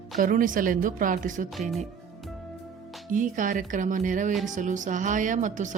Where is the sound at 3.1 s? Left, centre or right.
Right.